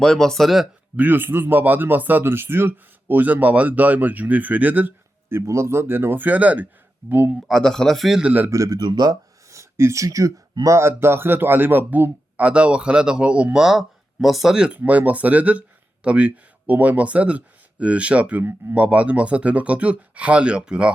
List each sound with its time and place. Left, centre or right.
0.0 s a man's voice: centre
0.9 s speech: right
5.5 s speech: right
7.4 s a man's voice: centre
8.2 s speech: right
8.4 s speech: right
8.8 s speech: right
9.5 s speech: right
10.7 s a man's voice: right; by 20.9 s centre